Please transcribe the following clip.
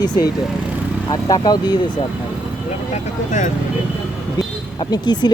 দিছে এইটা, আর টাকাও দিয়ে দিয়েছে আপনার। টাকা কোথায় আসবে? আপনি কি ছিলেন?